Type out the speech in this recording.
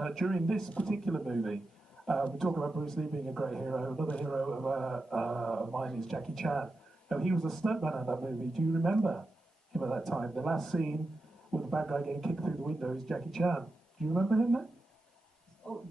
During this particular movie, we talk about Bruce Lee being a great hero. Another hero of mine is Jackie Chan. Now, he was a stuntman in that movie. Do you remember him at that time? The last scene with the bad guy getting kicked through the window is Jackie Chan. Do you remember him then? Oh,